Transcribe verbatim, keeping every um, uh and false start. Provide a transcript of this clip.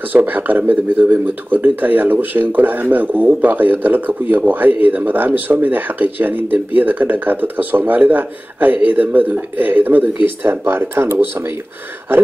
Kasoo baxa Qaramada Midoobey muddo kordhinta ayaa lagu sheegay in Golaha Ammaanku uu u baaqayo dalalka ku yaboohay ciidamada AMISOM inay xaqiijiyaan in dembiyada ka dhankaa dadka Soomaalida ah ay ciidamadu ay ciidamadu geystaan baaritaan lagu sameeyo.